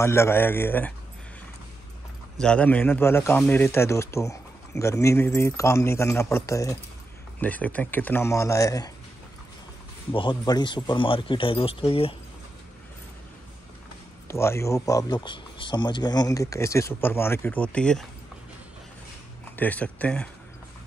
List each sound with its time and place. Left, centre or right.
0.0 s a man's voice: centre
2.4 s a man's voice: centre
10.1 s a man's voice: centre
14.2 s a man's voice: centre
19.5 s speech: centre